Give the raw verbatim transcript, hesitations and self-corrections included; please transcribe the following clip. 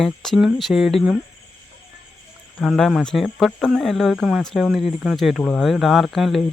സ്കെച്ചിങ്ങും ഷെയ്ഡിങ്ങും കണ്ടാൽ മനസ്സിലായി, പെട്ടെന്ന് എല്ലാവർക്കും മനസ്സിലാവുന്ന രീതിക്കാണ് ചെയ്തിട്ടുള്ളത്. അതായത് dark and light.